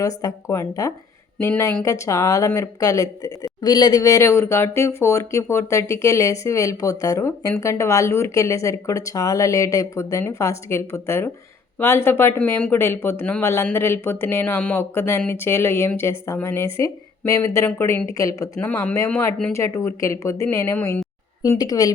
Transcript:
రోజు తక్కువ అంట. నిన్న ఇంకా చాలా మిరపకాయలు ఎత్తే వీళ్ళది వేరే ఊరు కాబట్టి 4కి 4:30కే లేసి వెళ్ళిపోతారు. ఎందుకంటే వాళ్ళ ఊరికి వెళ్ళేసరికి కూడా చాలా లేట్ అయిపోద్దని ఫాస్ట్గా వెళ్ళిపోతారు. వాళ్ళతో పాటు మేము కూడా వెళ్ళిపోతున్నాం. వాళ్ళందరూ వెళ్ళిపోతే నేను అమ్మ ఒక్కదాన్ని చేలో ఏం చేస్తామనేసి మేమిద్దరం కూడా ఇంటికి వెళ్ళిపోతున్నాం. అమ్మేమో అటు నుంచి అటు ఊరికి వెళ్ళిపోద్ది, నేనేమో ఇంటికి వెళ్ళి.